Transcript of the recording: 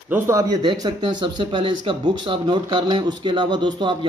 दोस्तों आप ये देख सकते हैं, सबसे पहले इसका बुक्स आप नोट कर लें। उसके अलावा दोस्तों आप।